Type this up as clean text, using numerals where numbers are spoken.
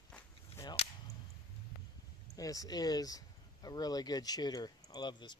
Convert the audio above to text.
Yeah. This is a really good shooter. I love this.